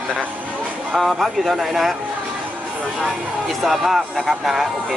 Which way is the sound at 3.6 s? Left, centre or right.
Centre.